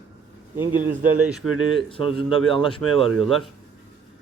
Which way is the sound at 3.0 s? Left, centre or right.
Centre.